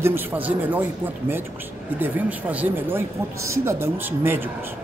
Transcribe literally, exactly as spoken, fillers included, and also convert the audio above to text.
Podemos fazer melhor enquanto médicos e devemos fazer melhor enquanto cidadãos médicos.